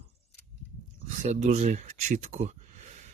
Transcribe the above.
Все дуже чітко.